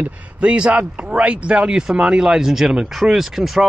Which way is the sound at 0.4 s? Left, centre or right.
Right.